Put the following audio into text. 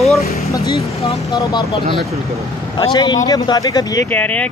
और मजीद काम कारोबार बढ़ जाए। शुरू करो। अच्छा, इनके मुताबिक अब ये कह रहे हैं।